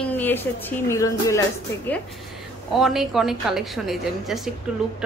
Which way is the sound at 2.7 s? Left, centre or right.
Centre.